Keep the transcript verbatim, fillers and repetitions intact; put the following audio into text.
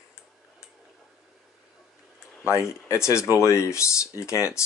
Like, it's his beliefs. You can't.